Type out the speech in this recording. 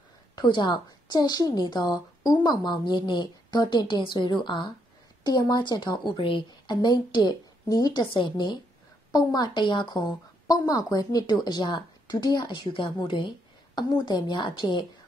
ထို့ကြောင့် ကြံရှိနေသော ဦးမောင်မောင်မြင့်နှင့် ဒေါ်တင်တင်ဆွေတို့အား တရားမကျင့်ထုံးဥပဒေ အမိန့်1 နီး10နှင့် ပုံမှ100ခွန် ပုံမှခွဲ2တို့အရ ဒုတိယအယူခံမှုတွင် အမှုသည်များအဖြစ်